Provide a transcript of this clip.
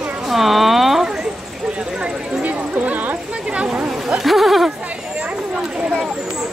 Aww. Going off?